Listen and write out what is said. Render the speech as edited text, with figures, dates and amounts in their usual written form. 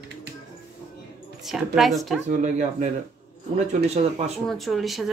আচ্ছা, প্রাইসটা হলো গিয়ে আপনার 39,500। 39,000।